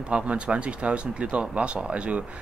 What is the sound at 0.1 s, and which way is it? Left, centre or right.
Speech, right.